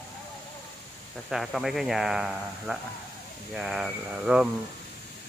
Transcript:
Xa xa có mấy cái nhà là rơm.